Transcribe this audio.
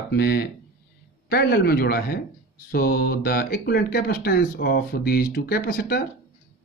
में पैरेलल में जोड़ा है। So the equivalent capacitance of these two capacitor.